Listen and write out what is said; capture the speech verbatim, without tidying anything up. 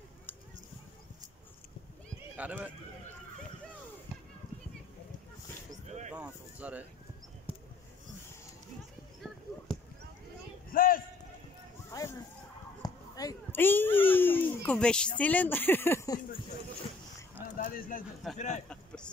Каре бе. Двамата отзаре. Излез! И, ако беше силен. Дай да излезе. Спирай.